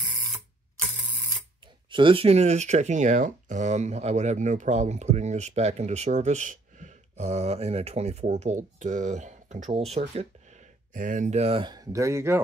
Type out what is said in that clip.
So this unit is checking out. I would have no problem putting this back into service in a 24-volt control circuit. And there you go.